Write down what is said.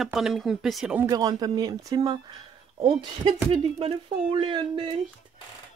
Habe da nämlich ein bisschen umgeräumt bei mir im Zimmer. Und jetzt finde ich meine Folien nicht.